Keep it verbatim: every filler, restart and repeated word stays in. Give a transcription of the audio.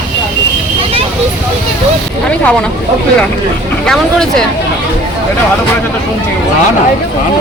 আমি খাবো না। কেমন করেছে? এটা ভালো করেছে তো শুনছি। না না।